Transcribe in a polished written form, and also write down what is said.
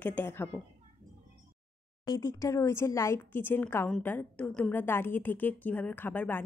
দেখাবো। এই দিকটা রয়েছে live kitchen counter, তো তোমরা দাঁড়িয়ে থেকে কিভাবে খাবার বানিয়ে।